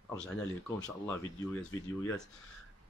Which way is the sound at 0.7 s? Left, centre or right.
Centre.